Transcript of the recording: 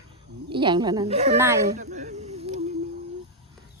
อีหยังล่ะนั่นคุณนาย